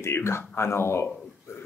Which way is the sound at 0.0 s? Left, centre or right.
Left.